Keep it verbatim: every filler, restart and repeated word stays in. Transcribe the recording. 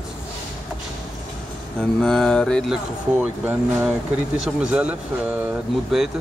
Een uh, redelijk gevoel. Ik ben uh, kritisch op mezelf. Uh, het moet beter.